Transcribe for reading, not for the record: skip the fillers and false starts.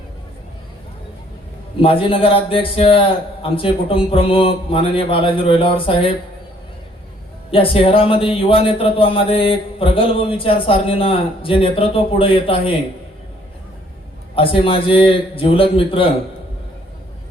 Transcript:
माजी नगराध्यक्ष, आमचे कुटुंब प्रमुख माननीय बालाजी रोहिलावर साहेब, या शहरामध्ये युवा नेतृत्वामध्ये एक प्रगल्भ विचारसरणीनं जे नेतृत्व पुढे येत आहे, असे माझे जिवलग मित्र.